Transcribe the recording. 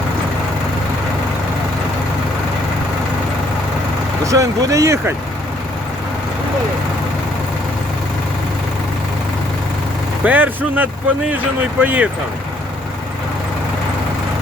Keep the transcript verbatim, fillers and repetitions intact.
Ну що, він буде їхати? Першу над понижену і поїхали.